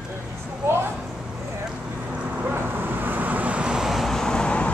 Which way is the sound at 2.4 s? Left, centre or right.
Right.